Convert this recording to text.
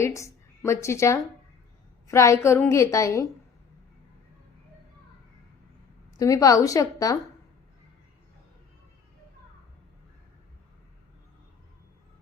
मच्छीच्या fry करून घेत आहे. तुम्ही पाहू शकता.